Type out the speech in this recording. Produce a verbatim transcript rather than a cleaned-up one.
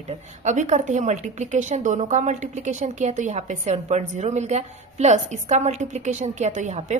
अभी करते हैं मल्टीप्लीकेशन, दोनों का मल्टीप्लीकेशन किया तो यहाँ पे seven point zero मिल गया, प्लस इसका मल्टीप्लीकेशन किया तो यहाँ पे।